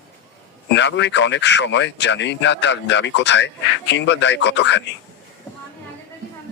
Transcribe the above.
নাগরিক অনেক সময় জানেই না তার দাবি কোথায়, কিংবা দায় কতখানি।